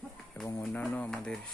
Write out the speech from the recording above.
এবং অন্যান্য আমাদের।